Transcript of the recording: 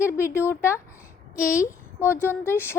ভিডিওটা এই পর্যন্তই।